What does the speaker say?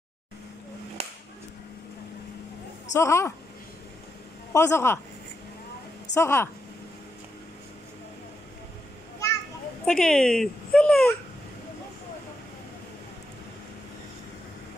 Soja. Oh, soja. Soja. Okay. Hele.